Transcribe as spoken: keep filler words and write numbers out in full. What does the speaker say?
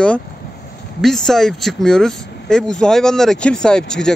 Biz sahip çıkmıyoruz. E bu hayvanlara kim sahip çıkacak?